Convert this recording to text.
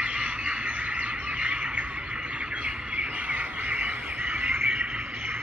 (no speech)